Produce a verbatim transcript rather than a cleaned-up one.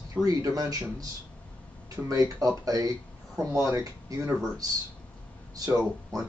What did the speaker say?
Three dimensions to make up a harmonic universe. So one,